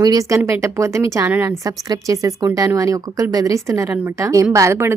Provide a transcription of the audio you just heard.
Videos కానీ పెట్టకపోతే మీ channel unsubscribe చేసేసుకుంటాను అని ఒక్కొక్కరు బెదిరిస్తున్నారు అనమాట. ఏం బాధపడదు.